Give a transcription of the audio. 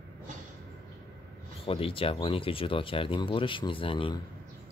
خود این جوانی که جدا کردیم برش می‌زنیم.